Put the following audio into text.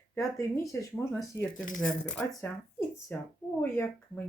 П'ятий місяць можна сіяти в землю. А ця і ця. О, як мені.